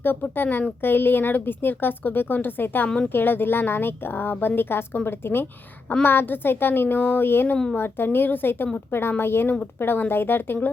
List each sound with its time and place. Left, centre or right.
0.0 s a woman's voice: left